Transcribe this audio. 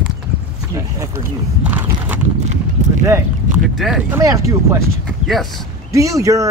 The heck are you? Good day. Good day. Let me ask you a question. Yes. Do you yearn?